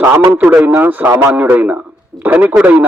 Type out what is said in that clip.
సామంతుడైనా సామాన్యుడైనా, ధనికుడైనా.